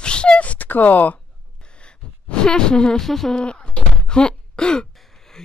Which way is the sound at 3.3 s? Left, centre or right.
Left.